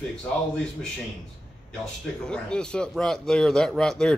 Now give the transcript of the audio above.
Fix all these machines. Y'all stick around. Hook this up right there. That right there.